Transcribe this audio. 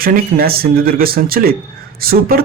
शैक्षणिक न्यास सिंधुदुर्ग संचलित सुपर.